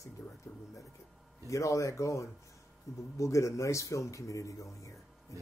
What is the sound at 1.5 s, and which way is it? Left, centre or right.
Speech, left.